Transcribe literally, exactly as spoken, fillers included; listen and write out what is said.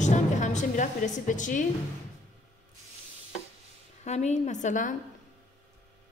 که همیشه می‌رفت می‌رسید به چی؟ همین مثلا.